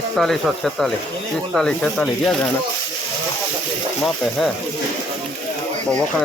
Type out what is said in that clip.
4546, 4546 ગયા છે આના માપે હે બહુ વખાણ.